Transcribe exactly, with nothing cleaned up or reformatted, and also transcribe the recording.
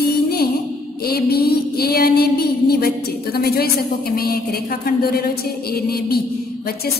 ને એ બી, એ અને બી ની વચ્ચે. તો તમે જોઈ શકો કે મેં એક રેખાખંડ દોરેલો છે, એ ને બી વચ્ચે.